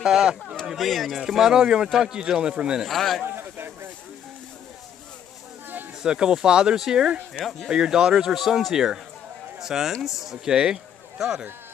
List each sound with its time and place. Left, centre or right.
0.0 s speech: centre
2.9 s speech: centre
3.3 s a sound: right
6.0 s speech: centre
8.7 s speech: centre
10.5 s speech: centre